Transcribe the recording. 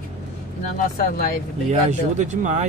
E na nossa live. E ajuda demais.